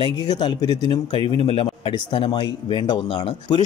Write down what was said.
ലൈംഗിക താല്പര്യത്തിനും കഴിവിനുമെല്ലാം അടിസ്ഥാനമായി വേണ്ട ഒന്നാണ്. പുരുഷ.